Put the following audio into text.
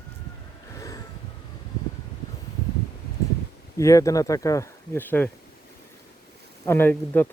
Jedna taka jeszcze anegdotka.